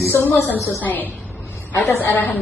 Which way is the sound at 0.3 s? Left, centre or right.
Left.